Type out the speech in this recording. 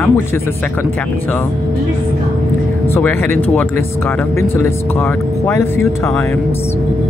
Which is the second capital. So we're heading toward Liskeard. I've been to Liskeard quite a few times.